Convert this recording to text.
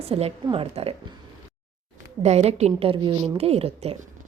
Select ಮಾಡ್ತಾರೆ. Direct interview ನಿಮಗೆ ಇರುತ್ತೆ.